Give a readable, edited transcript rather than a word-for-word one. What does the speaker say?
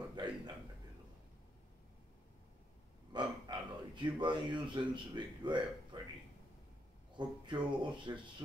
は大事なんだけど、まあ、一番優先すべきはやっぱり国境を接す。